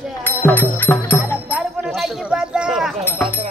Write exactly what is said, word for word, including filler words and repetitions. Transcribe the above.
அத பருப்புன நக்கி பார்த்தா.